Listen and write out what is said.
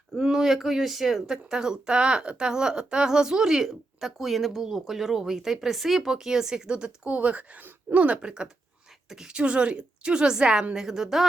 Ну, якоюсь та глазурі такої не було кольорової, та й присипок і оцих додаткових, ну, наприклад, таких чужоземних додатків.